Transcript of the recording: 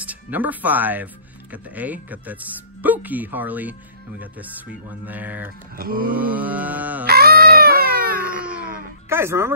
Number 5, got the A, got that spooky Harley, and we got this sweet one there. Guys, remember